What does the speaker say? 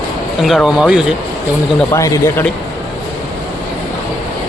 શણગારવામાં આવ્યું છે. તે હું તમને પાસેથી દેખાડી.